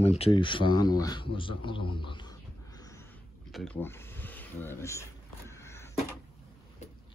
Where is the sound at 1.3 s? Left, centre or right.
Centre.